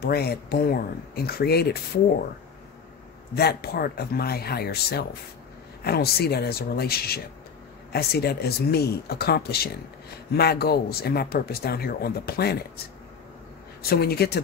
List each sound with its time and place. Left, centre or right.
0.0 s speech: left
3.3 s speech: left
13.8 s speech: left